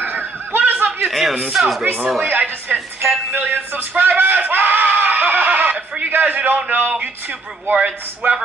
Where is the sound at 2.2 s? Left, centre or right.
Right.